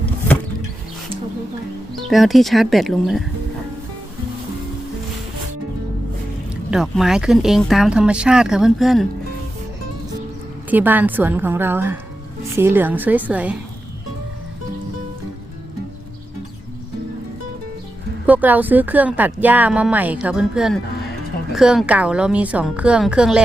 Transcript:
ไปเอาที่ชาร์จแบตลงมาแล้ว ดอกไม้ขึ้นเองตามธรรมชาติค่ะเพื่อนๆ ที่บ้านสวนของเราค่ะ สีเหลืองสวยๆ พวกเราซื้อเครื่องตัดหญ้ามาใหม่ค่ะเพื่อนๆ เครื่องเก่าเรามีสองเครื่อง เครื่องแรก